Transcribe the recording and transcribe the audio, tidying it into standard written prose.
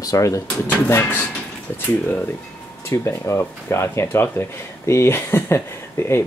Sorry, the two banks, the two bank. Oh God, I can't talk today. The 8